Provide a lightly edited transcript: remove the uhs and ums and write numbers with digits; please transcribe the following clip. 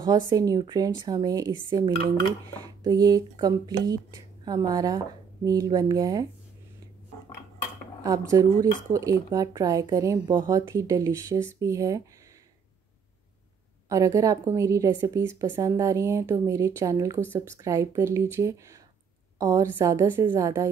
बहुत से न्यूट्रिएंट्स हमें इससे मिलेंगे। तो ये एक कंप्लीट हमारा मील बन गया है। आप ज़रूर इसको एक बार ट्राई करें, बहुत ही डिलीशियस भी है। और अगर आपको मेरी रेसिपीज़ पसंद आ रही हैं तो मेरे चैनल को सब्सक्राइब कर लीजिए और ज़्यादा से ज़्यादा।